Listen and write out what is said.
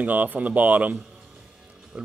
Off on the bottom. But